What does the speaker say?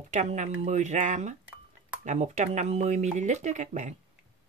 150 gram á, là 150 ml đó các bạn.